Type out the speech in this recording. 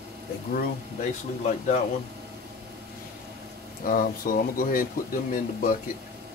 They grew basically like that one. So I'm gonna go ahead and put them in the bucket.